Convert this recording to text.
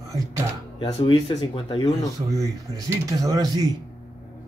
Ahí está. Ya subiste 51. Eso, y fresitas, ahora sí.